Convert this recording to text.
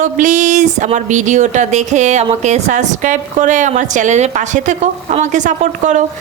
Please আমার ভিডিওটা দেখে আমাকে সাবস্ক্রাইব করে আমার চ্যানেলের পাশে থেকো, আমাকে সাপোর্ট করো।